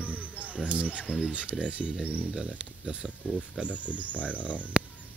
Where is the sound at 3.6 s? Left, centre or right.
Left.